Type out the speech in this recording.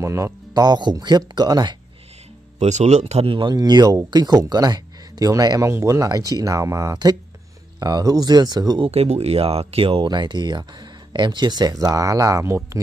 Mà nó to khủng khiếp cỡ này, với số lượng thân nó nhiều kinh khủng cỡ này, thì hôm nay em mong muốn là anh chị nào mà thích hữu duyên sở hữu cái bụi kiều này thì em chia sẻ giá là.